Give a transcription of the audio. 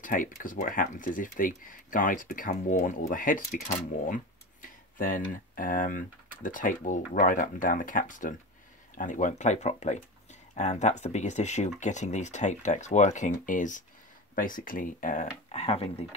Tape, because what happens is if the guides become worn or the heads become worn, then the tape will ride up and down the capstan and it won't play properly. And that's the biggest issue getting these tape decks working, is basically having the